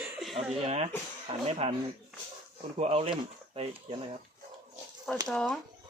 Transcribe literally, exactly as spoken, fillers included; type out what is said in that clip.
เอาดีๆนะ ผ่านไม่ผ่าน คุณครูเอาเล่มไปเขียนเลยครับ ข้อสอง